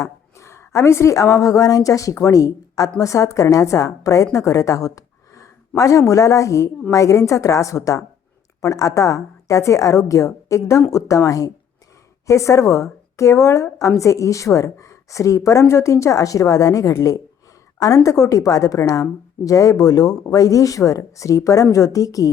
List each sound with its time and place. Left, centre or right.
0.0 s a woman's voice: left
12.2 s a woman's voice: left